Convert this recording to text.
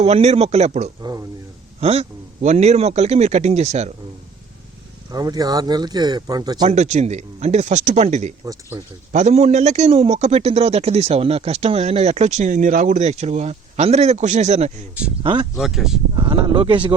1 year మొక్కలే అప్పుడు. 1 year. 1 year మొక్కలకి మీరు కటింగ్ చేశారు. ఆమెకి 6 నెలలకి పంట వచ్చింది. పంట వచ్చింది. అంటే ఇది ఫస్ట్ పంట ఇది. ఫస్ట్ పంట. 13 నెలలకి నువ్వు మొక్క పెట్టిన తర్వాత ఎట్లా తీసావు అన్న? కష్టం అయినా ఎట్లా వచ్చింది? నీ రాకూడదు యాక్చువల్గా. అందరూ ఇదే క్వశ్చన్ చేశారు. లోకేష్. అన్న లోకేష్.